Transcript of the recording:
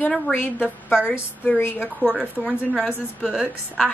I'm gonna read the first three A Court of Thorns and Roses books. I